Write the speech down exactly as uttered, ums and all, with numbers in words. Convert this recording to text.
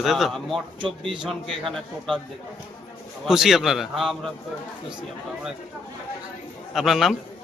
তাই তো? হ্যাঁ, মোট চব্বিশ জনকে এখানে টোটাল দেখলাম। খুশি আপনারা? হ্যাঁ, আমরা খুব খুশি, আমরা অনেক। আপনার নাম?